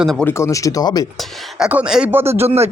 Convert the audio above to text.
পরীক্ষা অনুষ্ঠিত হবে। এখন এই পদের জন্য।